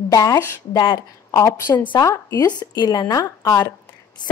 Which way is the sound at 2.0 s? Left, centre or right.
Left.